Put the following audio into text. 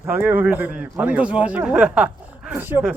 장애물들이 반응이 몸도 좋아지고 푸시업도.